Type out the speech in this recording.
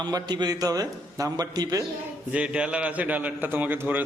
Number টিপে দিতে হবে, নাম্বার টিপে যে ডলার আছে ডলারটা তোমাকে ধরে।